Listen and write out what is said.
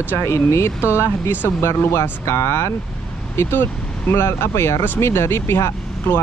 Bocah ini telah disebarluaskan itu apa ya, resmi dari pihak keluarga.